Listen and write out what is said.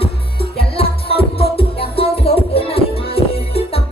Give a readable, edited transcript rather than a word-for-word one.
จะลักมาปึก จะเข้าซุกอยู่ในไห ตั้ง